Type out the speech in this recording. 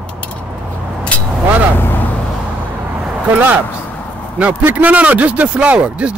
Voilà. Collapse. Now pick, no, just the flower. Just.